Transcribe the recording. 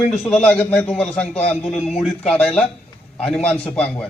Minute सुद्धा लागत नाही, तुम्हाला सांगतो, आंदोलन मोडीत काढायला आणि माणसं पांगवायला.